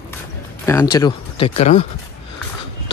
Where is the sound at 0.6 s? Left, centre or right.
Centre.